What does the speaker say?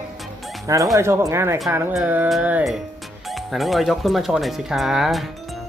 น้องเอ๋ยโชว์ผลงานหน่อยค่ะน้องเอ๋ย น้องเอ๋ยยกขึ้นมาโชว์หน่อยสิคะ